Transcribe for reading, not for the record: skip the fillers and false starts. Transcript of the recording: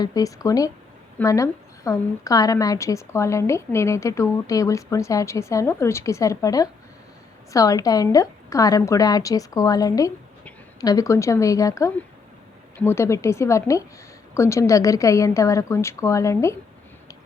కలిపేసుకొని మనం కారం యాడ్ చేసుకోవాలండి. నేనైతే 2 టేబుల్ స్పూన్స్ యాడ్ చేశాను. రుచికి సరిపడా సాల్ట్ అండ్ కారం కూడా యాడ్ చేసుకోవాలండి. అవి కొంచెం వేగాక మూత పెట్టేసి వాటిని కొంచెం దగ్గరికి అయ్యేంత వరకు ఉంచుకోవాలండి.